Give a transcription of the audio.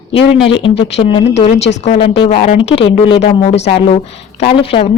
urinary ఇన్ఫెక్షన్లను దూరం చేసుకోవాలంటే వారానికి 2 లేదా 3 సార్లు కాలీఫ్లవర్ను